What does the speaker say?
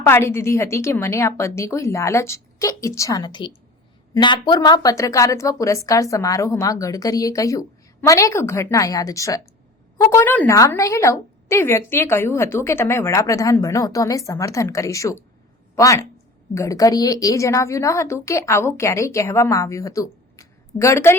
પાડી દીધી હતી કે મને આ પદની કોઈ લાલચ કે ઈચ્છા નથી. નાગપુરમાં પત્રકારત્વ પુરસ્કાર સમારોહમાં ગડકરીએ કહ્યું, "મને એક ઘટના યાદ છે. હું કોઈનું નામ નહીં લઉં. તે વ્યક્તિએ કહ્યું હતું કે તમે વડાપ્રધાન બનો તો અમે સમર્થન કરીશું. પણ ગડકરીએ એ જણાવ્યું ન હતું કે આવું ક્યારેય કહેવામાં આવ્યું હતું." ગડકરી.